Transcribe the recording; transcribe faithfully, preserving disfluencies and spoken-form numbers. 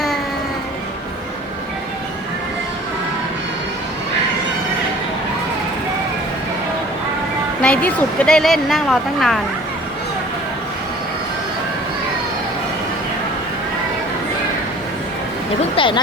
ในที่สุดก็ได้เล่นนั่งรอตั้งนาน อย่าเพิ่งแตะนะ